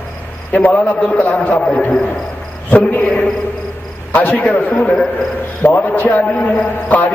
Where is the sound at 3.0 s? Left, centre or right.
Centre.